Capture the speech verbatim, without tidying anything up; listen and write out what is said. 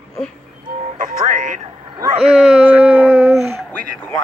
Afraid? Rubbish, said Gordon. We didn't want.